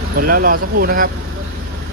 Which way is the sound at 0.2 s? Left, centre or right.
Right.